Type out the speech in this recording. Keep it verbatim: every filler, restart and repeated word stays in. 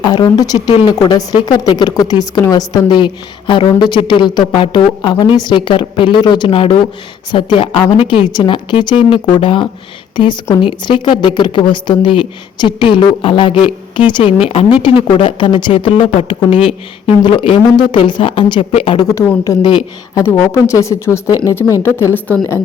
ఆ రెండు చిట్టీల్ని కూడా శ్రీకర్ దగ్గరకు తీసుకుని వస్తుంది. ఆ రెండు చిట్టీలతో పాటు అవని శ్రీకర్ పెళ్లి రోజు నాడు సత్య అవనికి ఇచ్చిన కీచైన్ని కూడా తీసుకుని శ్రీకర్ దగ్గరికి వస్తుంది. చిట్టీలు అలాగే కీచైన్ని అన్నిటిని కూడా తన చేతుల్లో పట్టుకుని ఇందులో ఏముందో తెలుసా అని చెప్పి అడుగుతూ ఉంటుంది. అది ఓపెన్ చేసి చూస్తే నిజమేంటో తెలుస్తుంది అని.